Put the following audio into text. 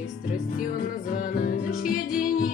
Страсти он названа лишь единица.